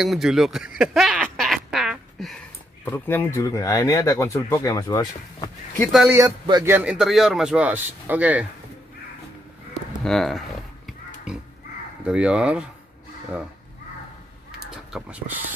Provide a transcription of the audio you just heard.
Yang menjuluk. Perutnya menjuluk. Nah, ini ada konsol box ya Mas Bos. Kita lihat bagian interior Mas Bos. Oke. Nah, interior. Oh. Cakep Mas Bos.